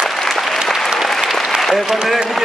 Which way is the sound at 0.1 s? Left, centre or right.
Centre.